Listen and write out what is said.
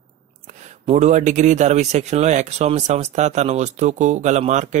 మూడవ డిగ్రీ ధర విచక్షణలో ఏకస్వామ్య సంస్థ తన వస్తువుకు గల మార్కెట్